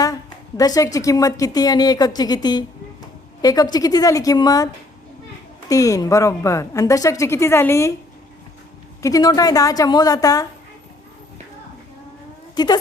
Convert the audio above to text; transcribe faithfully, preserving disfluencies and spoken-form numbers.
दशकची किंमत किती आणि एककची किती? एककची किती झाली किंमत? तीन, बरोबर. आणि दशकची किती झाली? किती नोटा आहे दहाच्या? मोज आता तिथंच.